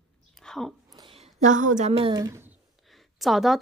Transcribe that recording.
好，然后咱们找到。